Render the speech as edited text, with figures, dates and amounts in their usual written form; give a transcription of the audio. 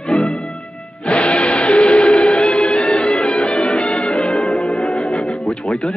Which way did